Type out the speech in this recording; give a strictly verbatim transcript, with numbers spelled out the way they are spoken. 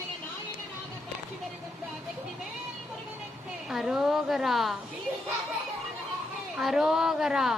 நாயகனாக காட்சி தருகின்றார். வெற்றிவேல் முருகனுக்கு. அரோகரா, அரோகரா.